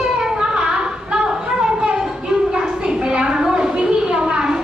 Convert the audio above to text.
นึงนะคะถ้าเรากดยืนยันสิทธิ์ไปแล้วนะลูกวิธีเดียวกัน